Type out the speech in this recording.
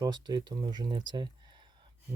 6, то ми вже не це.